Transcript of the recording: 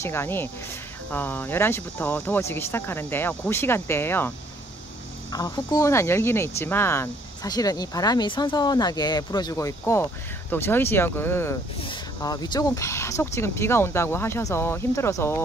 시간이 11시부터 더워지기 시작하는데요. 그 시간대에요. 후끈한 열기는 있지만 사실은 이 바람이 선선하게 불어주고 있고, 또 저희 지역은 위쪽은 계속 지금 비가 온다고 하셔서 힘들어서.